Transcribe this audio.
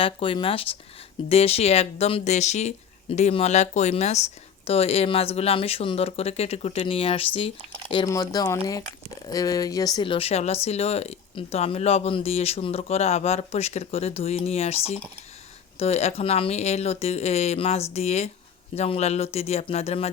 কই মাছ, দেশি, একদম দেশি ডিমওয়ালা কই মাছ। তো এই মাছগুলো আমি সুন্দর করে কেটে কুটে নিয়ে আসছি। এর মধ্যে অনেক ইয়ে ছিল, শ্যাওলা ছিল, তো আমি লবণ দিয়ে সুন্দর করে আবার পরিষ্কার করে ধুয়ে নিয়ে আসছি। তো এখন আমি এই লতি, এই মাছ দিয়ে, জংলার লতি দিয়ে আপনাদের মাঝে।